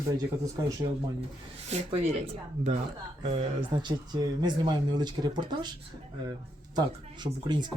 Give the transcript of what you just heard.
Бейджик, а то скажуть, що я обманюю. Не повірять. Да. Значить, ми знімаємо невеличкий репортаж. Так, щоб українські.